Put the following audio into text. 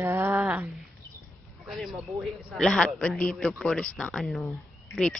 Lahat pa dito puros ng ano, grapes.